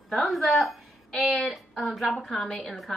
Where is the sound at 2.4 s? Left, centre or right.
Centre.